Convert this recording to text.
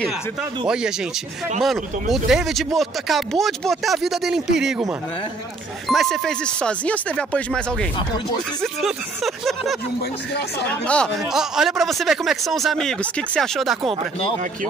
Você tá duro. Olha, gente. Mano, o David acabou de botar a vida dele em perigo, mano. Né? Mas você fez isso sozinho ou você teve apoio de mais alguém? Apoio de um bem desgraçado. Ó, olha pra você ver como é que são os amigos. O que que você achou da compra? Não, aqui.